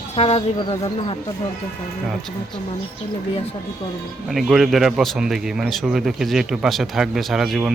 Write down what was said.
সারা জীবনের জন্য হাতটা ধরতে চাই, এরকম একটা মানুষ পেলে বিয়া শাদী করবো। মানে গরিবদের পছন্দ কি, মানে সুখে দুঃখে যে একটু পাশে থাকবে সারা জীবন।